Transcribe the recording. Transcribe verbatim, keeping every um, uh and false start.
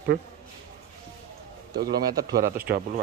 Untuk kilometer dua ratus dua puluh.